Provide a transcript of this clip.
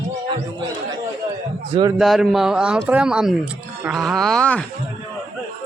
જોરદાર. આ તો આમ આમ હા.